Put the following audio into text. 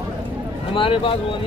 हमारे पास वो।